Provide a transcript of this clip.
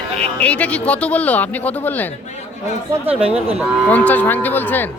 এইটা কি কত বললো? আপনি কত বললেন? 50 ভাঙবার কইলাম। 50 ভাঙতে বলছেন।